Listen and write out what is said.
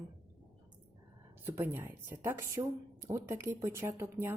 зупиняється. Так що, от такий початок дня.